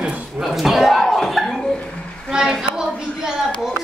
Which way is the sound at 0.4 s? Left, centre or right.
Centre.